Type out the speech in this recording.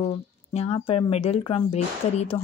यहाँ पर middle term break करी तो।